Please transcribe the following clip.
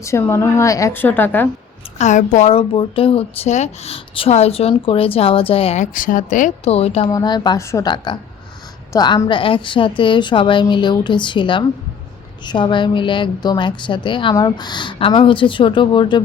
মনে হয় 100 টাকা। আর বড় বোটে হচ্ছে 6 জন করে যাওয়া যায় একসাথে, তো ওইটা মনে হয় 500 টাকা। তো আমরা একসাথে সবাই মিলে উঠেছিলাম, সবাই মিলে একদম একসাথে। আমার আমার হচ্ছে ছোট বোটে।